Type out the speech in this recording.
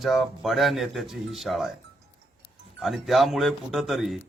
बड्या नेत्याची ही शाळा आहे आणि त्यामुळे कुठंतरी.